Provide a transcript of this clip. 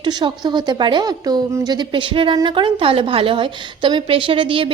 একটু শক্ত হতে পারে, একটু যদি প্রেশারে রান্না করেন তাহলে ভালো হয়। তো আমি প্রেশারে দিয়ে।